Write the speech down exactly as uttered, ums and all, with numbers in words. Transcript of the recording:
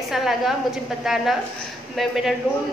कैसा लगा मुझे बताना। मैं मेरा रूम।